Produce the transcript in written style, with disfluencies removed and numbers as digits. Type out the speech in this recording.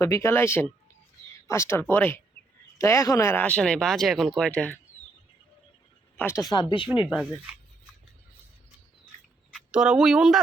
বিকালে আইসেন 5টার পরে। তো এখন আর আসে নাই। বাজে এখন কয়টা? 5টা 26 মিনিট বাজে। তোরা ওই উন্দা।